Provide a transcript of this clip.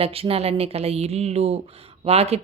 లక్షణాలన్నీ కల ఇల్లు, వాకిట్లో.